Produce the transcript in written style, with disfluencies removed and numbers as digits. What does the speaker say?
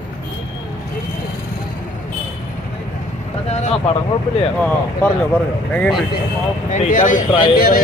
പടം കുഴപ്പമില്ല. പറഞ്ഞോ പറഞ്ഞോ, എങ്ങനെയുണ്ട്? അഭിപ്രായം.